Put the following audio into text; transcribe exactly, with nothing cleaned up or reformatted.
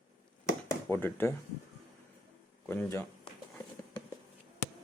போட்டுட்டு கொஞ்சம்.